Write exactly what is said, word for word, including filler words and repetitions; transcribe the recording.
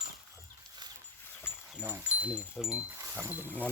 พี่น้องอันนี้เพิ่งทำเป็นงอน